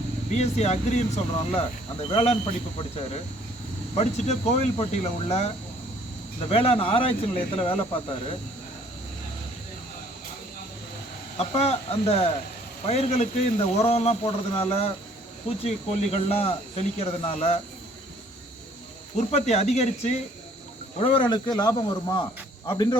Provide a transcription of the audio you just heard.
BSc அக்ரின்னு சொல்கிறோம்ல, அந்த வேளாண் படிப்பு படித்தார். படிச்சுட்டு கோவில்பட்டியில் உள்ள இந்த வேளாண் ஆராய்ச்சி நிலையத்தில் வேலை பார்த்தாரு. அப்போ அந்த பயிர்களுக்கு இந்த உரம்லாம் போடுறதுனால, பூச்சிக்கொல்லிகள்லாம் தெளிக்கிறதுனால உற்பத்தி அதிகரித்து உழவர்களுக்கு லாபம் வருமா அப்படின்ற.